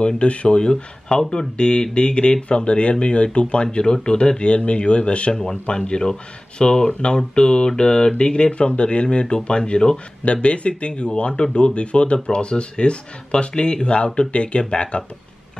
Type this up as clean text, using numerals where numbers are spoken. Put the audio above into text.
Going to show you how to degrade from the Realme UI 2.0 to the Realme UI version 1.0. So now to degrade from the Realme UI 2.0, the basic thing you want to do before the process is, firstly you have to take a backup.